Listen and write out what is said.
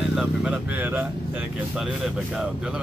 La primera piedra, el que está libre de pecado. Dios.